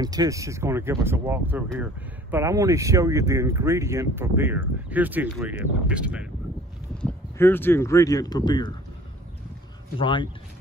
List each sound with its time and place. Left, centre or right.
0.0 s speech: centre
9.9 s speech: centre